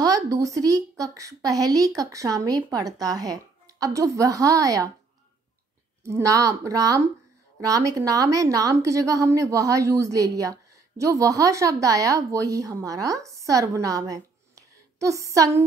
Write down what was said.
दूसरी पहली कक्षा में पढ़ता है। अब जो वह आया, नाम राम, राम एक नाम है, नाम की जगह हमने वह यूज ले लिया। जो वह शब्द आया वही हमारा सर्वनाम है। तो